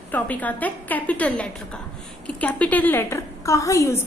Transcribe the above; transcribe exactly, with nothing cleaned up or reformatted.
Topic आता है capital letter का, कि कैपिटल लेटर कहाँ यूज।